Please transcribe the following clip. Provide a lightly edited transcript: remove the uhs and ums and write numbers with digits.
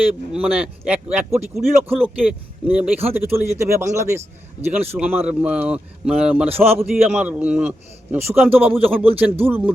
মানে 1 কোটি 20 লক্ষ লোককে এখান থেকে চলে যেতে হবে বাংলাদেশ, যেখানে আমার মানে সভাপতি আমার সুকান্তবাবু যখন বলছেন।